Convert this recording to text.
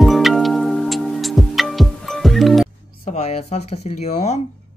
صبايا سلطة اليوم.